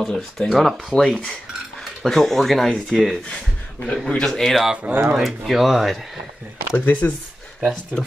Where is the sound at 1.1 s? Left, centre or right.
Centre.